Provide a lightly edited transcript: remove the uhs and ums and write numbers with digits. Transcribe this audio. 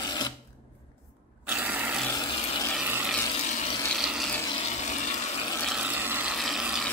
(no speech)